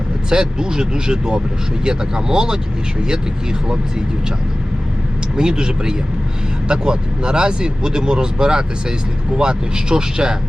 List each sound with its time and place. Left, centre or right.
0.3 s speech: centre
5.4 s speech: centre